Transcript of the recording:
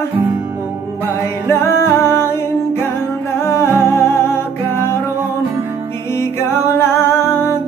Kung may lain ka na karon, ikaw lang.